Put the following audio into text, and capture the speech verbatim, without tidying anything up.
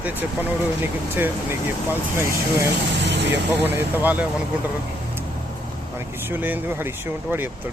అయితే చెప్పనోడు నీకు ఇచ్చే నీకు చెప్పాల్సిన ఇష్యూ ఏం నువ్వు చెప్పకుండా చెప్తే వాళ్ళే ఏమనుకుంటారు? మనకి ఇష్యూ లేనిది వాడు ఇష్యూ ఉంటే వాడు చెప్తాడు.